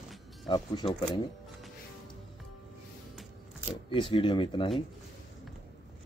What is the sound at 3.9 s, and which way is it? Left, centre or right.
Speech, left.